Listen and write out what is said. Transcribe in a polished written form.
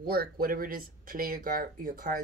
Work, whatever it is, play your cards.